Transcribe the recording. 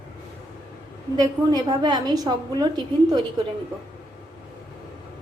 দেখুন, এভাবে আমি সবগুলো টিফিন তৈরি করে নিব।